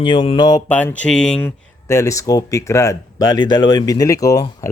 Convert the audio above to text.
Yung no punching telescopic rod. Bali, dalawa yung binili ko.